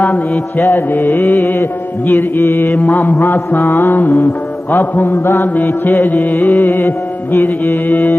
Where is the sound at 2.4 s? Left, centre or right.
Left.